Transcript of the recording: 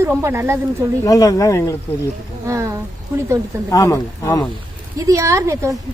ரொம்ப நல்லதுன்னு சொல்லி நல்லதுதான் எங்களுக்கு தெரியுது. குழி தோண்டி தந்து. ஆமாங்க ஆமாங்க. இது யாருன்னு தோண்டி?